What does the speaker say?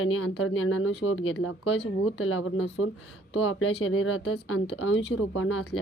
अंतर्ज्ञानानं शोध घेतला. कच भूतलावर नसून तो आपल्या शरीरातच अंशरूपानं असल्याचा.